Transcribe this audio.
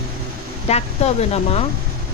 ডাকতে হবে না মা।